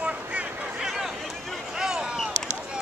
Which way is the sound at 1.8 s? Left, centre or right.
Centre.